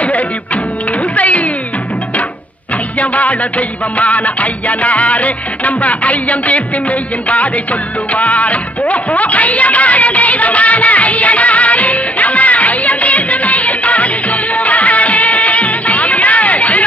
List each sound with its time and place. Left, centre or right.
1.1 s music: left
3.0 s music: left